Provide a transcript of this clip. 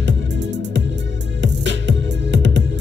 (no speech)